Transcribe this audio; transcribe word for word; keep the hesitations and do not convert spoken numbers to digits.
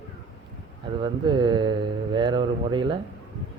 அது வந்து வேறு ஒரு முறையில்.